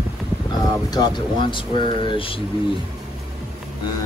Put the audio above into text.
We topped it once. Where is she be?